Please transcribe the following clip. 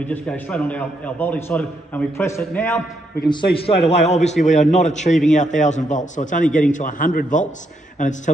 We just go straight onto our voltage side of it and we press it now. We can see straight away, obviously we are not achieving our 1,000 volts. So it's only getting to 100 volts and it's telling